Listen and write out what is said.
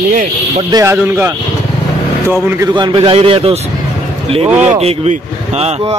लिए बर्थडे आज उनका, तो अब उनकी दुकान पे जा ही रहे हैं, तो ले भी लिया केक भी। हाँ।